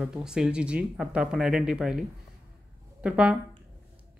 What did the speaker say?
जातो सेलची, जी आत्ता आपण आयडेंटिटी पाहिली. तर पहा.